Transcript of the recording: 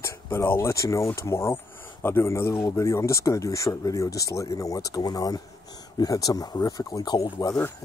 But I'll let you know tomorrow. I'll do another little video. I'm just going to do a short video just to let you know what's going on. We've had some horrifically cold weather.